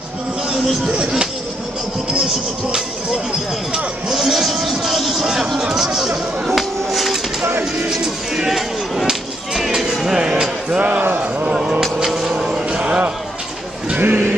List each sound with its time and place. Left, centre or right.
0.9 s speech: centre
4.1 s speech: centre
6.9 s bird: centre
8.0 s music: centre
9.0 s a sound: centre
12.3 s music: centre
14.0 s a sound: right